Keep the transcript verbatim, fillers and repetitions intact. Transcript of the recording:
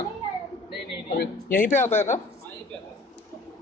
नहीं नहीं नहीं। यहीं पे आता है ना? हाँ, यहीं पे आता है।